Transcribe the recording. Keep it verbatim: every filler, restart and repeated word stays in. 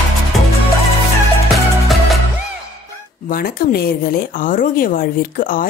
வணக்கம் நேயர்களே, ஆரோக்கிய வாழ்விற்கு.